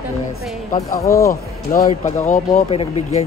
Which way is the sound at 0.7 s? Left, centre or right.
Centre.